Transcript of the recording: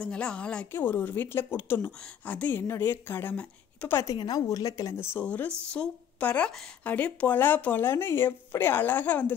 அதுங்களை ஆளாக்கி ஒரு ஒரு வீட்டில் கொடுத்துடணும். அது என்னுடைய கடமை. இப்போ பார்த்தீங்கன்னா உருளைக்கிழங்கு சோறு சூப்பராக அப்படியே பொலா பொலான்னு எப்படி அழகாக வந்து.